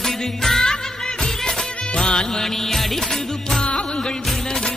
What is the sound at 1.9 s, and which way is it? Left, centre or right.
Music, left.